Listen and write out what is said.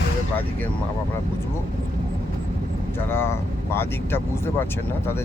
বাঁদিকের মাপ আমরা বুঝবো। যারা বাঁ দিকটা বুঝতে পারছেন না তাদের।